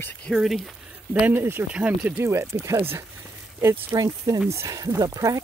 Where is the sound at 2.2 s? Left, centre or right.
Right.